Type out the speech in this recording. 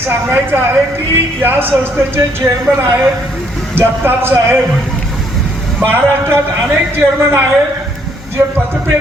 सांगायचं आहे की या संस्थेचे चेअरमन आहेत जगताप साहेब. महाराष्ट्रात अनेक चेअरमन आहेत जे पतपेढी.